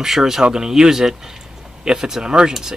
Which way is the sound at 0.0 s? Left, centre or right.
Centre.